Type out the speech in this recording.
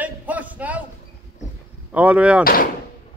Big push now. All the way on.